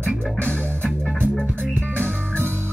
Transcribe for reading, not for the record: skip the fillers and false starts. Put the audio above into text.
(no speech)